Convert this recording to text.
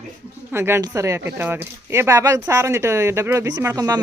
ಹಾಂ, ಗಂಟ್ಲು ಸರಿ ಆಕೈತ್ರಿ ಅವಾಗ. ಏ ಬಾಬಾಗ ಸಾರು ಒಂದಿಟ್ಟು ಡಬ್ರಿ ಒಳಗೆ ಬಿಸಿ ಮಾಡ್ಕೊಂಬ.